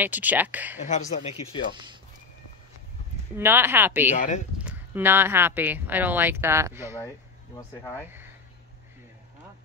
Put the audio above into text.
To check. And how does that make you feel? Not happy. You got it? Not happy. I don't like that. Is that right? You want to say hi? Yeah.